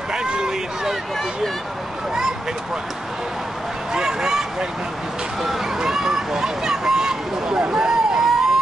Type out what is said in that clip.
Eventually, in another couple of years, pay the price. Yeah, right now he's.